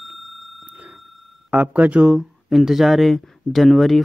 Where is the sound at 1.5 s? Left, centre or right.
Right.